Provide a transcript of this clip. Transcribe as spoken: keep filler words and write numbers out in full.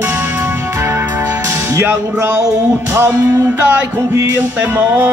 อย่างเราทำได้คงเพียงแต่มอ